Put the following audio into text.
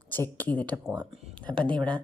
Check ചെയ്തിട്ട് പോവാം. അപ്പം ഇവിടെ.